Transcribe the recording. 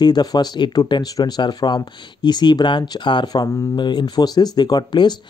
The first 8 to 10 students are from EC branch, are from Infosys, they got placed.